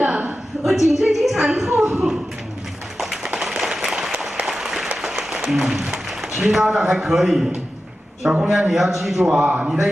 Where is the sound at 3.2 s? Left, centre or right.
Centre.